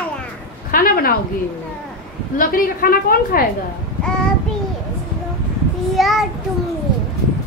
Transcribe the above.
खाना बनाओगे? लकड़ी का खाना कौन खाएगा?